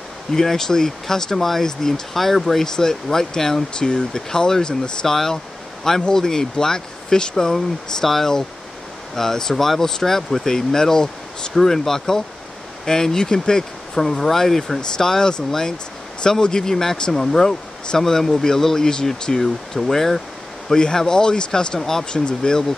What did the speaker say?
You can actually customize the entire bracelet right down to the colors and the style. I'm holding a black fishbone style survival strap with a metal screw and buckle, and you can pick from a variety of different styles and lengths. Some will give you maximum rope, some of them will be a little easier to wear, but you have all these custom options available.